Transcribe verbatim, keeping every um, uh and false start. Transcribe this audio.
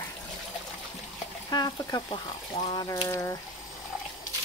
Half a cup of hot water.